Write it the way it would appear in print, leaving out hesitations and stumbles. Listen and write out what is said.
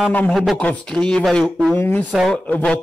Hlboko skrývajú úmysel.